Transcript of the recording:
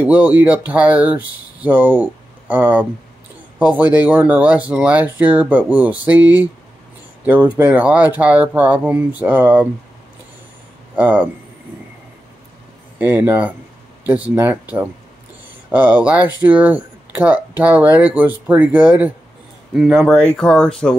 It will eat up tires, so hopefully they learned their lesson last year, but we'll see. There has been a lot of tire problems, and this and that. So, last year, Tyler Reddick was pretty good in the number 8 car, so